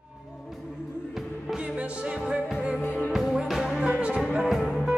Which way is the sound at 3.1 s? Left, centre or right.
Centre.